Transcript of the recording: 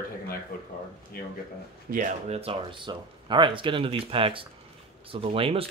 Taking that code card. You don't get that. Yeah, well, that's ours. So, all right, let's get into these packs. So the lamest